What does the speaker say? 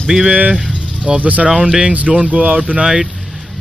Beware of the surroundings, don't go out tonight.